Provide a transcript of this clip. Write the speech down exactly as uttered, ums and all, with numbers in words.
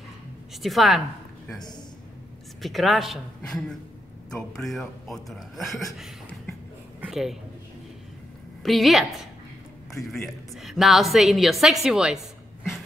Stefan. Yes. Speak Russian. Доброе утро. Okay. Привет. Привет. Now say in your sexy voice.